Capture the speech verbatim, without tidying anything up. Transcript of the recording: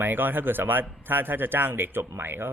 ไหมก็ถ้าเกิดสามารถถ้าถ้าจะจ้างเด็กจบใหม่ก็